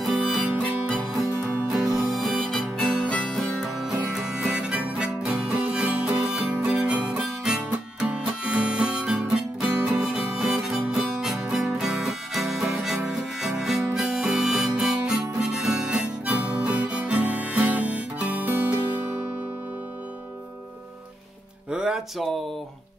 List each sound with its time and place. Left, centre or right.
0.0 s music: centre
6.5 s music: right
9.8 s harmonica: centre
11.1 s music: centre
13.9 s harmonica: centre; by 18.8 s right
21.6 s music: centre